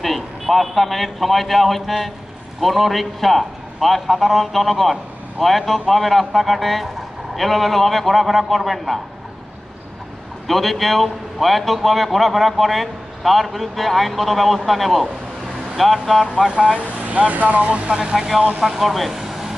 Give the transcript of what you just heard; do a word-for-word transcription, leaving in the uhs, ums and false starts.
পাঁচটা মিনিট সময় দেওয়া হয়েছে। কোনো রিক্সা বা সাধারণ জনগণ অহেতুকভাবে রাস্তাঘাটে এলোমেলোভাবে ঘোরাফেরা করবেন না। যদি কেউ অহেতুকভাবে ঘোরাফেরা করেন, তার বিরুদ্ধে আইনগত ব্যবস্থা নেব। যার যার বাসায়, যার যার অবস্থানে থাকে অবস্থান করবেন।